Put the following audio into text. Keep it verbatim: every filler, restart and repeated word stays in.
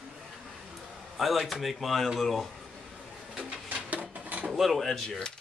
I like to make mine a little, a little edgier.